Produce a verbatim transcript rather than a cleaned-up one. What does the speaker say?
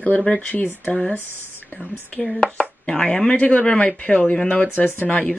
A little bit of cheese dust. Now I'm scared. Now I am gonna take a little bit of my pill, even though it says to not use.